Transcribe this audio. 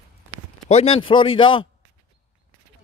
Hogy ment Florida?